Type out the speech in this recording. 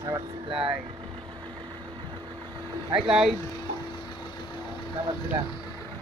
Kasama si Clyde. Hi, Clyde! Kasama sila.